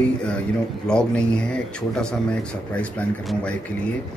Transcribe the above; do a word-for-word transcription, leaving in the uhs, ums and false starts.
You know vlog नहीं है, एक छोटा सा मैं एक सरप्राइज़ प्लान कर रहा हूँ वाइफ के लिए।